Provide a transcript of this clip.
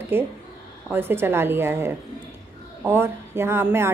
के और इसे चला लिया है। और यहाँ मैं।